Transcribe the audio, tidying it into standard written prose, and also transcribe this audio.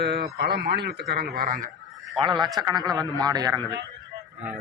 பல மாநிலத்துக்காரங்க வராங்க. பல லட்சக்கணக்கில் வந்து மாடு இறங்குது.